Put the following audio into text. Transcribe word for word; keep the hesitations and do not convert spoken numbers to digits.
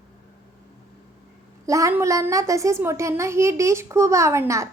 लहान मुलांना तसेच मोठ्यांना ही डिश खूप आवडणार.